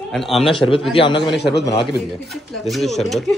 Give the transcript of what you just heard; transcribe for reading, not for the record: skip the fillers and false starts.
And आमना शरबत पीती है, आमना को मैंने शरबत बना के भी दिया। This is शरबत।